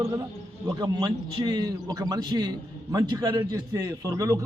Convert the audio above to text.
కదా, ఒక మనిషి మంచి కార్యాలు చేస్తే స్వర్గలోకం.